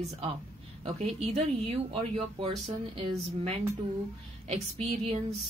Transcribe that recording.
Up. Okay, either you or your person is meant to experience